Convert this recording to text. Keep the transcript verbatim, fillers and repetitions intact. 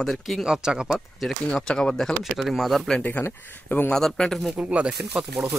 আমাদের king of চাকাপাত, যেটা king of চাকাপাত দেখালাম সেটারই মাদার প্ল্যান্ট এখানে। এবং মাদার প্ল্যান্টের মুকুলগুলো দেখেন কত বড়।